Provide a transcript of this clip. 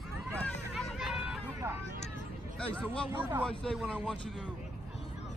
Hey, so what word do I say when I want you to?